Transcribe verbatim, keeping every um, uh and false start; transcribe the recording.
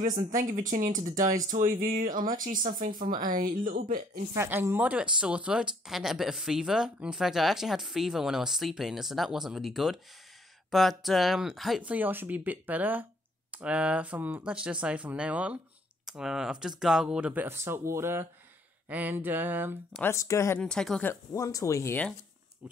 And thank you for tuning in to the Dice Toy Review. I'm actually suffering from a little bit, in fact, a moderate sore throat and a bit of fever. In fact, I actually had fever when I was sleeping, so that wasn't really good. But um, hopefully I should be a bit better uh, from, let's just say from now on. Uh, I've just gargled a bit of salt water, and um, let's go ahead and take a look at one toy here.